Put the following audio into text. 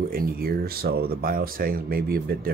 in years, so the BIOS settings may be a bit different.